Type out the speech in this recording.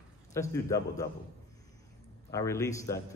Let's do double double. I released that.